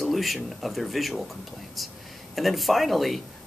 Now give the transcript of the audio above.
Resolution of their visual complaints. And then finally,